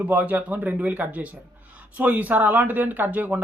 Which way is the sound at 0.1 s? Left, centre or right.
Right.